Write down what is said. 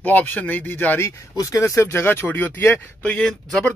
वो ऑप्शन नहीं दी जा रही, उसके अंदर सिर्फ जगह छोड़ी होती है। तो ये जबरदस्त।